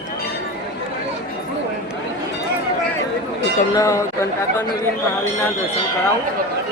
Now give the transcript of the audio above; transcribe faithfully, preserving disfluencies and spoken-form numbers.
તો તમને ઘંટાકર્ણ વીર મહાવીરના દર્શન કરાવું.